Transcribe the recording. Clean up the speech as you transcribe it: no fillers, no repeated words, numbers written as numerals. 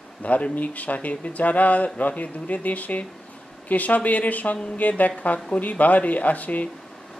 ধার্মিক সাহেব যারা রহে দূরে দেশে, কেশবের সঙ্গে দেখা করিবারে আসে।